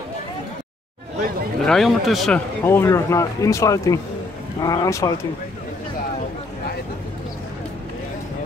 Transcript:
De rij ondertussen, half uur na aansluiting.